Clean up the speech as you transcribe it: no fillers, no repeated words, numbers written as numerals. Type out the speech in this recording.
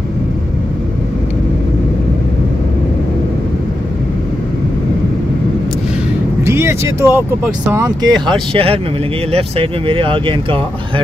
DHA तो आपको पाकिस्तान के हर शहर में मिलेंगे। ये लेफ़्ट साइड में मेरे आ गया इनका।